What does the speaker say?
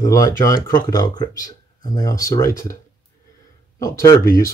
They're like giant crocodile crypts, and they are serrated. Not terribly useful.